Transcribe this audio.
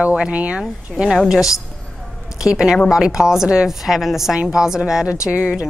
At hand, you know, just keeping everybody positive, having the same positive attitude.